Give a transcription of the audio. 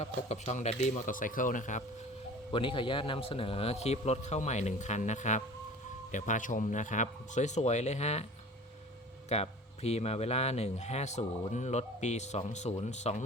พบกับช่อง Daddy Motorcycle นะครับ วันนี้ขออนุญาตนำเสนอคลิปรถเข้าใหม่ 1 คันนะครับ เดี๋ยวพาชมนะครับ สวย ๆ เลยฮะ กับ Primavera 150 รถปี 2021